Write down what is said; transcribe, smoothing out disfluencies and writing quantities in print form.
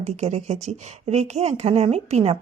দিকে রেখেছি, রেখে এখানে আমি পিন আপ।